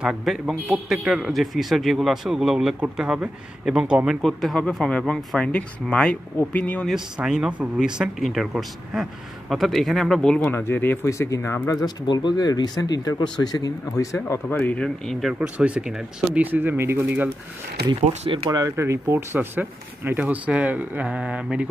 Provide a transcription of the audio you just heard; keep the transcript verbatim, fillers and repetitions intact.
থাকবে এবং প্রত্যেকটার যে ফিচার যেগুলো আছে ওগুলো উল্লেখ করতে হবে এবং কমেন্ট করতে হবে from এবং findings my opinion is sign of recent intercourse হ্যাঁ অর্থাৎ এখানে আমরা বলবো না যে রেপ হয়েছে কি না আমরা জাস্ট বলবো যে রিসেন্ট ইন্টারকোর্স হয়েছে কি হয়েছে অথবা রিসেন্ট ইন্টারকোর্স হয়েছে কিনা So this is a medico legal reports এরপরে আরেকটা রিপোর্টস আছে এটা হচ্ছে মেডিকেল।